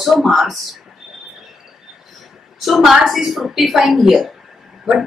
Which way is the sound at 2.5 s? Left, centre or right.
Centre.